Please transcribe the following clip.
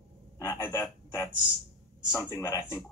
And that's something that I think